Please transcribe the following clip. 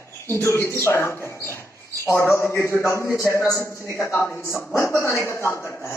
Interrogative pronoun कहलाता है। और ये जो WH है प्रश्न पूछने का काम नहीं, संबंध बताने का काम करता है।